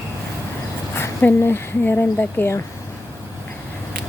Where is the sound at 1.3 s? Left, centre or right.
Left.